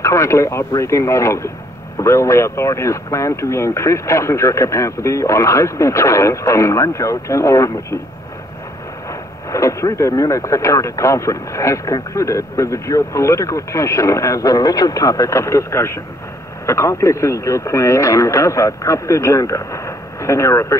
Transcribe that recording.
Currently operating normally. Railway authorities plan to increase passenger capacity on high-speed trains from Lanzhou to Urumqi. The three-day Munich Security Conference has concluded with the geopolitical tension as a major topic of discussion. The conflicts in Ukraine and Gaza topped the agenda. Senior officials